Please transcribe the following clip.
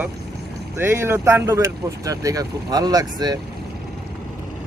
তো এই হলো তাণ্ডবের পোস্টার, দেখা খুব ভালো লাগছে।